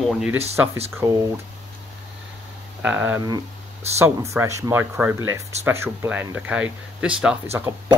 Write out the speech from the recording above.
Warn you, this stuff is called Salt and Fresh Microbe Lift Special Blend, okay? This stuff is like a